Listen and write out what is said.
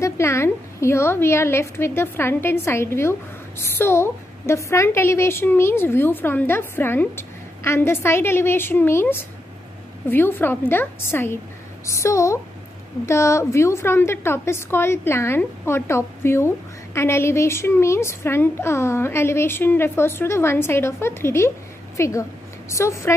The plan, here we are left with the front and side view. So the front elevation means view from the front and the side elevation means view from the side. So the view from the top is called plan or top view, and elevation means front elevation refers to the one side of a 3D figure. So front